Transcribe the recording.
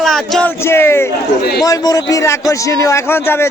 চলছে, মই মুরব্বীর আকর্ষণীয়। এখন যাবে।